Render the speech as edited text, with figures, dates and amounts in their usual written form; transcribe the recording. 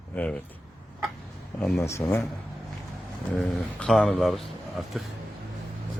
Evet. Ondan sonra kanılar artık.